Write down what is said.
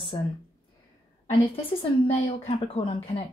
And if this is a male Capricorn I'm connecting